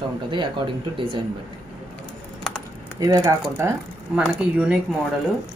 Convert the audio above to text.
ఉంటుంది according to design బట్టి. ఇవే కాకుండా మనకి యూనిక్ మోడలు.